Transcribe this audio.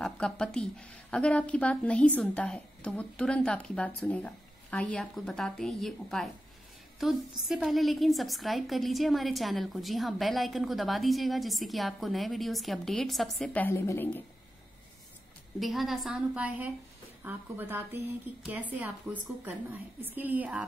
आपका पति अगर आपकी बात नहीं सुनता है तो वो तुरंत आपकी बात सुनेगा। आइए आपको बताते हैं ये उपाय। तो उससे पहले लेकिन सब्सक्राइब कर लीजिए हमारे चैनल को, जी हाँ, बेल आइकन को दबा दीजिएगा जिससे कि आपको नए वीडियोस के अपडेट सबसे पहले मिलेंगे। बेहद आसान उपाय है, आपको बताते हैं कि कैसे आपको इसको करना है। इसके लिए आप